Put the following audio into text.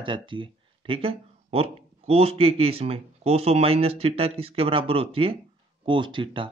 जाती है, ठीक है। और कोस के केस में cos of minus theta किसके बराबर होती है, कोस थीटा।